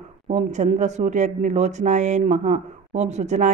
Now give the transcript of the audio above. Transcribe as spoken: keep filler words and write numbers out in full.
ఓం చంద్రసూర్యాగ్నిలోచనాయ నమః. ఓం సుజనాయ.